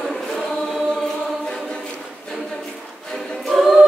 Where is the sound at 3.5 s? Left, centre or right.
Centre.